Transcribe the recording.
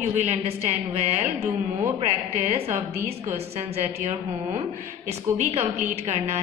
You will understand well. Do more practice of these questions at your home. इसको भी complete करना।